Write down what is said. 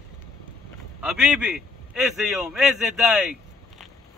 חביבי, איזה יום, איזה דייג.